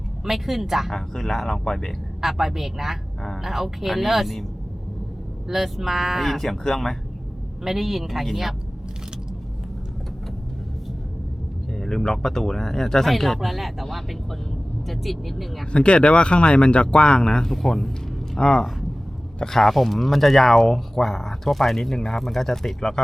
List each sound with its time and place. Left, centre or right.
0.3 s speech: centre
0.9 s speech: centre
2.2 s speech: centre
5.5 s speech: centre
6.3 s speech: centre
7.6 s speech: centre
11.7 s speech: centre
15.7 s speech: left
17.5 s speech: centre
18.3 s speech: left
19.5 s speech: centre